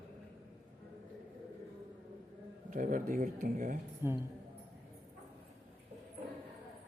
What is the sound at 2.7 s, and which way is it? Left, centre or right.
Speech, right.